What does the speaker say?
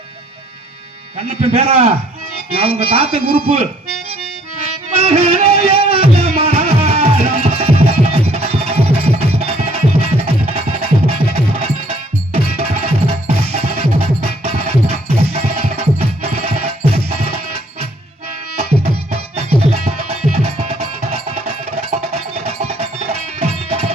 கண்ணப்பன் பேரா, நான் உங்க தாத்தன் குருப்பு. மகனே.